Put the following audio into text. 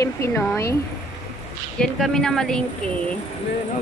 Pinoy. Diyan kami na malingke.